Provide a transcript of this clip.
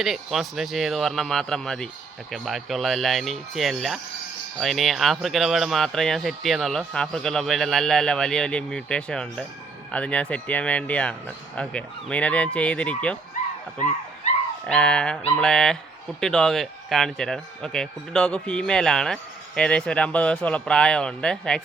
Concentration ചെയ്ത് ഒരെണ്ണം മാത്രം മതി. ഓക്കെ, ബാക്കിയുള്ളതെല്ലാം ഇനി ചെയ്യാനില്ല. ഇനി ആഫ്രിക്കൻ ലവേഡ് മാത്രമേ ഞാൻ സെറ്റ് ചെയ്യുന്നുള്ളൂ. ആഫ്രിക്കൻ ലവേഡ് നല്ല നല്ല വലിയ വലിയ മ്യൂട്ടേഷൻ ഉണ്ട്, അത് ഞാൻ സെറ്റ് ചെയ്യാൻ വേണ്ടിയാണ്. ഓക്കെ, മെയിനായിട്ട് ഞാൻ ചെയ്തിരിക്കും. അപ്പം നമ്മളെ കുട്ടി ഡോഗ് കാണിച്ചു തരാം. ഓക്കെ, കുട്ടി ഡോഗ് ഫീമെയിലാണ്. ഏകദേശം ഒരു 50 ദിവസമുള്ള പ്രായമുണ്ട്.